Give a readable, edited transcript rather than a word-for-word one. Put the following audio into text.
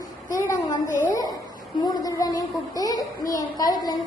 திருடங்க வந்து 3 திருடனையும் கூப்பிட்டு, நீ என் கழுத்துலேருந்து